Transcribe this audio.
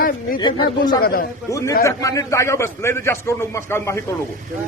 मी तर काय बोललो का तेव्हा? तू नीट झक मार, नीट जागेवर बस. लय जास्त करू नको, मस्त माही करू नको.